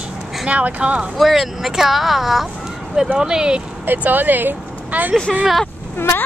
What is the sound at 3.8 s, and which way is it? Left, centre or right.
Speech, right.